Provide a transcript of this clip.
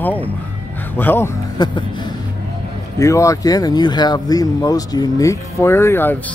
Home. Well, you walk in and you have the most unique foyer I've